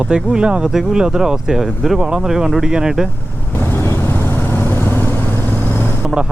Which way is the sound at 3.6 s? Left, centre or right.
Left.